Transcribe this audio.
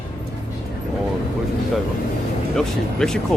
보이십니까 이거? 역시 멕시코.